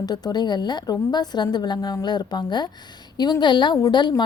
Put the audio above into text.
போன்ற துறைகளில் ரொம்ப சிறந்து விளங்குனவங்களாக இருப்பாங்க. இவங்க எல்லாம் உடல்.